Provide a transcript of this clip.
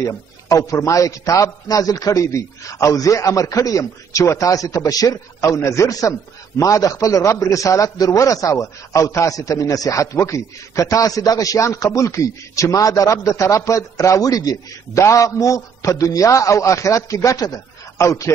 یم او پر ما یې کتاب نازل کړی دی او زه امر کړی یم چې و تاسې ته بشیر او نذیر سم. ما د خپل رب رسالت در ورساوه او تاسې ته مې نصیحت وکړي. که تاسې دغه شیان قبول کړئ چې ما د رب د طرفه راوړي دي، دا مو په دنیا او آخرت کې ګټه ده او.